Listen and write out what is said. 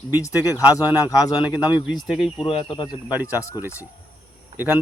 বীজ থেকে ঘাস হয় না, ঘাস হয় না, কিন্তু আমি বীজ থেকেই পুরো এতটা বাড়ি চাষ করেছি। এখান।